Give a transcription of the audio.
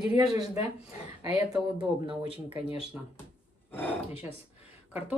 Режешь, да? А это удобно очень, конечно. Я сейчас картошку.